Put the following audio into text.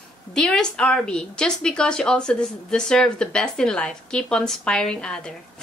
Dearest Arbie, just because you also deserve the best in life, keep on inspiring others.